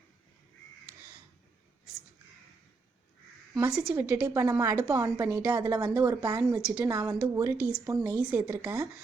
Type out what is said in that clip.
மசிச்சு விட்டுட்டு இப்போ நம்ம அடுப்பை ஆன் பண்ணிவிட்டு அதில் வந்து ஒரு பேன் வச்சுட்டு நான் வந்து 1 டீஸ்பூன் நெய் சேர்த்துருக்கேன்.